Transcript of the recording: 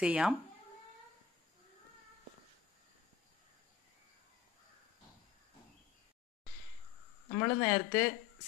ചെയ്യാം. നമ്മൾ നേരത്തെ